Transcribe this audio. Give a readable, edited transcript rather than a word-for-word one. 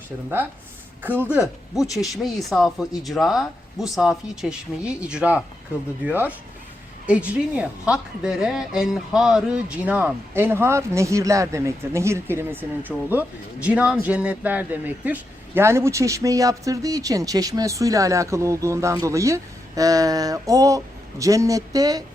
Başlarında kıldı bu çeşmeyi safı icra, bu safi çeşmeyi icra kıldı diyor. Ecrini hak vere enharı cinan. Enhar nehirler demektir. Nehir kelimesinin çoğulu. Cinan cennetler demektir. Yani bu çeşmeyi yaptırdığı için, çeşme suyla alakalı olduğundan dolayı o cennette.